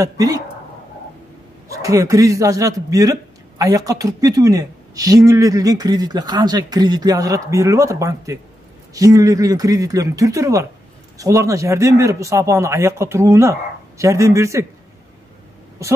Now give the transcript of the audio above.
Bereyik. Kredit ajıratıp berip, ayaqqa turıp ketiwine jeńilletilgen kreditler, qansha kreditler ajıratıp berilip atır bankte. Jeńilletilgen kreditlerdiń túr-túri bar. Solarına járdem berip, usı apanı ayaqqa turıwına járdem bersek.